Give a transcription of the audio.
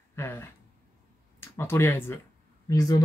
まあ、とりあえず、水を